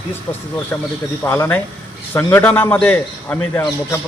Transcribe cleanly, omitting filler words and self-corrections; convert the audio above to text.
30-35 वर्षामध्ये कधी पाहिला नाही. संघटनामध्ये आम्ही त्या मोठ्या.